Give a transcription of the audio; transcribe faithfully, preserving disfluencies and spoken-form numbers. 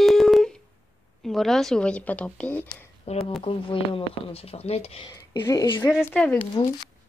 Voilà, si vous voyez pas, tant pis. Voilà, bon, comme vous voyez, on est en train de lancer Fortnite. Je vais, je vais rester avec vous.